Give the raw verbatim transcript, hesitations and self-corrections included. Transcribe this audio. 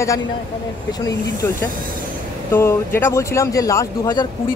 জানি না, এখানে পেছনে ইঞ্জিন চলছে। তো যেটা বলছিলাম যে লাস্ট দু হাজার কুড়ি।